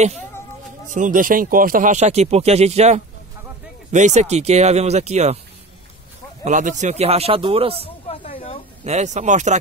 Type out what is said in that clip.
Se não deixa a encosta rachar aqui, porque a gente já vê isso aqui, que já vemos aqui, ó. No lado de cima aqui rachaduras, né? Só mostrar.